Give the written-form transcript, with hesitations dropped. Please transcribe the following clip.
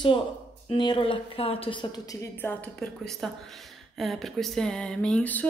Nero laccato è stato utilizzato per queste mensole.